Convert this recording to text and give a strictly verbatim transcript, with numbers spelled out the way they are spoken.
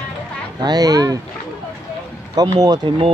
Đây, có mua thì mua.